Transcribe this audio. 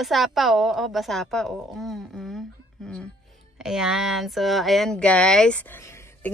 Basa pa, oh. Oh, basa pa, oh. Ayan. So, ayan guys.